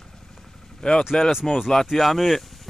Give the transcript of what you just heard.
Evo, tlele smo v Zlati jami.